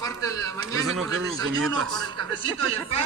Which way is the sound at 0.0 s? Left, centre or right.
Centre.